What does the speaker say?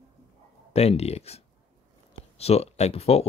Then dx. So like before,